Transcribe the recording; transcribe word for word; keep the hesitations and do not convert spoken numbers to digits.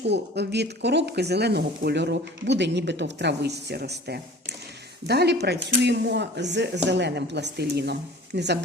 Від коробки зеленого кольору буде нібито в травичці росте. Далі працюємо з зеленим пластиліном. Не забудьте.